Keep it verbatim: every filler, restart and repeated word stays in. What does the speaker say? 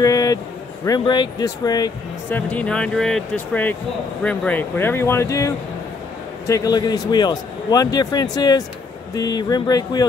Rim brake, disc brake, seventeen hundred, disc brake, rim brake. Whatever you want to do, take a look at these wheels. One difference is the rim brake wheels.